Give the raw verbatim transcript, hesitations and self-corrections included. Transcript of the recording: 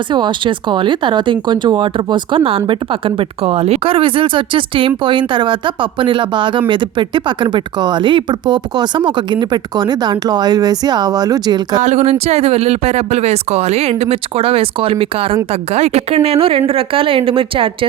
Wash చేసుకోవాలి. తర్వాత ఇంకొంచెం వాటర్ పోసుకొని నానబెట్టి పక్కన పెట్టుకోవాలి. కుక్కర్ విజిల్స్ వచ్చి స్టీమ్ పోయిన తర్వాత పప్పుని ఇలా బాగా మెదిపి పెట్టి పక్కన పెట్టుకోవాలి. ఇప్పుడు పోపు కోసం ఒక గిన్నె పెట్టుకొని దాంట్లో ఆయిల్ వేసి ఆవాలు, జీలకర్ర, నాలుగు నుంచి ఐదు వెల్లుల్లిపాయ రెబ్బలు వేసుకోవాలి. ఎండుమిర్చి కూడా వేసుకోవాలి మీ కారం తగ్గ. ఇక్కడ నేను రెండు రకాల ఎండుమిర్చి యాడ్.